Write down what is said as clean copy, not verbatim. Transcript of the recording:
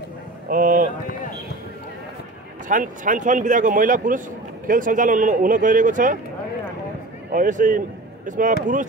छानछान विधाको महिला पुरुष खेल सञ्चालन हुन गइरहेको छ। यसमा पुरुष।